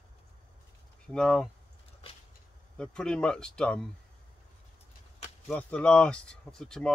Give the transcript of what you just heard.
So now they're pretty much done. That's the last of the tomato.